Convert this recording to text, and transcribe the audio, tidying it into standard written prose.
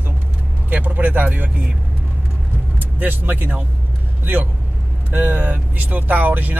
Que é proprietário aqui deste maquinão. Diogo, isto está original.